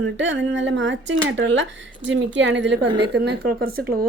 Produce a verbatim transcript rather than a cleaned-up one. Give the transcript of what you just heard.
എന്നിട്ട് അതിന് നല്ല മാച്ചിങ് ആയിട്ടുള്ള ജിമിക്കിയാണ് ഇതിൽ വന്നേക്കുന്നത്. കുറച്ച് ക്ലോസ്.